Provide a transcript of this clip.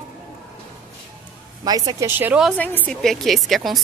Mas isso aqui é cheiroso, hein? Esse ipê aqui, esse aqui é com